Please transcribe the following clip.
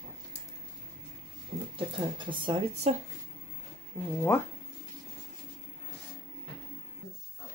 Вот такая красавица. Во.